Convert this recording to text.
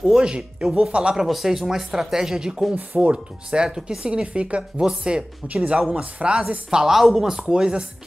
Hoje eu vou falar para vocês uma estratégia de conforto, certo? O que significa você utilizar algumas frases, falar algumas coisas.